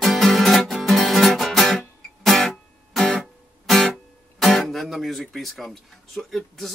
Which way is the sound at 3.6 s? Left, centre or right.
Centre.